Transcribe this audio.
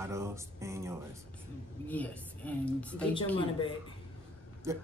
Spend yours. Yes, and stay Get your money back.